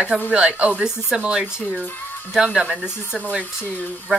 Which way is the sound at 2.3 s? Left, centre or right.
Centre.